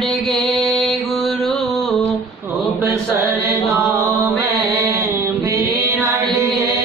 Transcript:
के गुरु उपसर्गों में भी न डिगे।